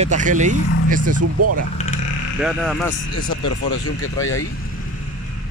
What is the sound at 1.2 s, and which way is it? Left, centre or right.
Speech, right.